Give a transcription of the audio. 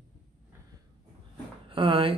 Hi.